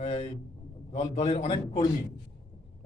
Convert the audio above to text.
দলের অনেক কর্মী।